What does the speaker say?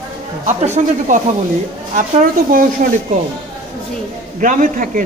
আপনার সঙ্গে একটু কথা বলি, আপনারও তো বয়স অনেক কম, জি। গ্রামে থাকেন।